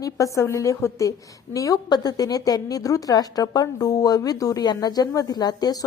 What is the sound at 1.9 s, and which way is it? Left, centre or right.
A woman's voice, left.